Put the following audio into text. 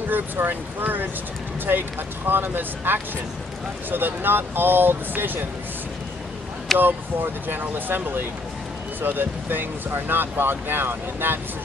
Groups are encouraged to take autonomous action so that not all decisions go before the General Assembly, so that things are not bogged down. In that